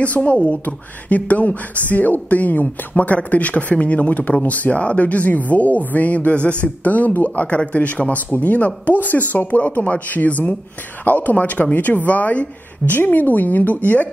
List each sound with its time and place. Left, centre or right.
0.0 s speech: left